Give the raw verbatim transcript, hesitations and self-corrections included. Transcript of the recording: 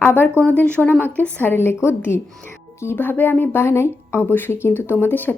আবার কোনো দিন সোনামাকে স্যারেলেকও দিই। কীভাবে আমি বানাই অবশ্যই কিন্তু তোমাদের সাথে।